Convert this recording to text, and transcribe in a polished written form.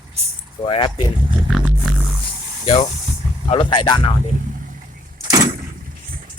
สวยครับดิน เดี๋ยวเอารถไถดันเอาดิน